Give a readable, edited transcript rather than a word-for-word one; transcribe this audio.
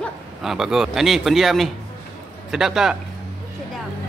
Ha, bagus. Ha, ni pendiam ni. Sedap tak? Sedap.